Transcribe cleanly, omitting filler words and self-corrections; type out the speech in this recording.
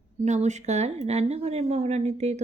নমস্কার, রান্নাঘরের মহারানীতে।